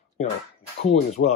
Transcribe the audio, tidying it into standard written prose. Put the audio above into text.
You know, cooling as well.